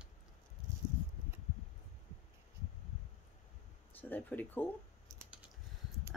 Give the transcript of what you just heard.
So they're pretty cool.